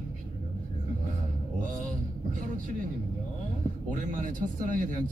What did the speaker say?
8572님은요. 오랜만에 첫사랑에 대한.